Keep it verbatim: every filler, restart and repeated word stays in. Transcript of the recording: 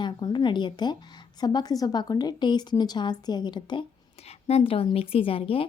ಹಾಕ್ಕೊಂಡ್ರು ನಡೆಯುತ್ತೆ. ಸಬ್ಬಕ್ಕಿ ಸೊಪ್ಪು ಹಾಕ್ಕೊಂಡ್ರೆ ಟೇಸ್ಟ್ ಇನ್ನೂ ಜಾಸ್ತಿ ಆಗಿರುತ್ತೆ. ನಂತರ ಒಂದು ಮಿಕ್ಸಿ ಜಾರ್ಗೆ.